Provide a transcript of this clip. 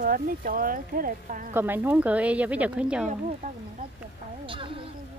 Còn mấy nón cỡ em giờ bây giờ khuyên giờ.